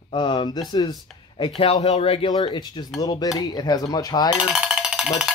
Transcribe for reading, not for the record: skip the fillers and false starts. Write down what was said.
This is a Cowhell regular. It's just little bitty. It has a much higher, much